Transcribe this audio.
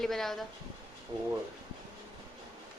બનાવતા. ઓવે.